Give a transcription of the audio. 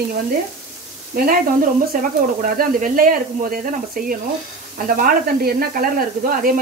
நீங்கள் வந்து வெங்காயத்தை வந்து ரொம்ப செவக்க விடக்கூடாது. அந்த வெள்ளையாக இருக்கும்போதே தான் நம்ம செய்யணும். அந்த வாழைத்தண்டு என்ன கலரில் இருக்குதோ அதே மாதிரி.